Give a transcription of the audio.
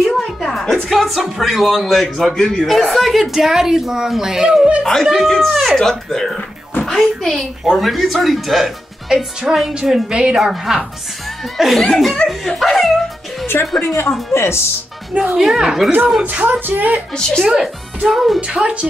Like that. It's got some pretty long legs, I'll give you that. It's like a daddy long leg. No, it's I think it's stuck there. I think. Or maybe it's already dead. It's trying to invade our house. Try putting it on this. No. Yeah. What is this? Don't touch it. It's just Do it. Don't touch it.